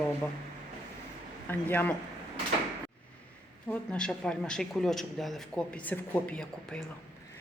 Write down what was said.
Roba. Andiamo. От наша пальма, ще й кульочок дали в Копі. Це в Копі я купила.